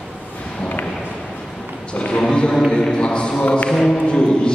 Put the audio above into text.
자, 경기장에 박수와 송조.